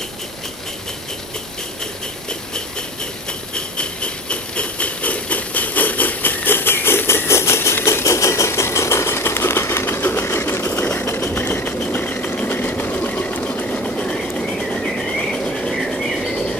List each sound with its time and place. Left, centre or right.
3.5 s a sound: left
11.1 s vehicle: left
11.9 s a sound: left
12.4 s train: left; by 14.5 s centre
14.7 s train: centre
15.3 s insect: centre